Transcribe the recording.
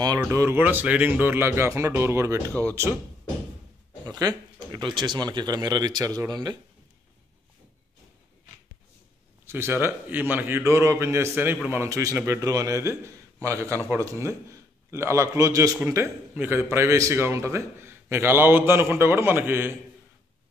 మామూలు డోర్ కూడా sliding door లాగా కాకుండా డోర్ కూడా పెట్టుకోవచ్చు. ఓకే, ఇటు వచ్చేసి మనకి ఇక్కడ మిర్రర్ ఇచ్చారు చూడండి. చూసారా, ఈ మనకి ఈ డోర్ ఓపెన్ చేస్తేనే ఇప్పుడు మనం చూసిన బెడ్రూమ్ అనేది మనకు కనపడుతుంది. అలా క్లోజ్ చేసుకుంటే మీకు అది ప్రైవేసీగా ఉంటుంది. మీకు అలా వద్దనుకుంటే కూడా మనకి.